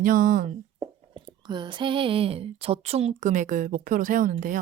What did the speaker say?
매년 그 새해에 저축 금액을 목표로 세우는데요.